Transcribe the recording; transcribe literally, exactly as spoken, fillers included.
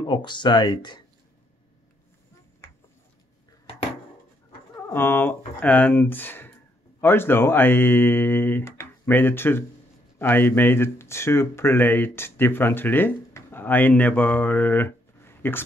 Oxide. Uh, and although I made two, I made two plate differently, I never.